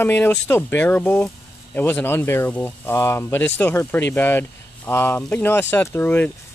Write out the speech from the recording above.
I mean, it was still bearable. It wasn't unbearable, but it still hurt pretty bad. But you know, I sat through it.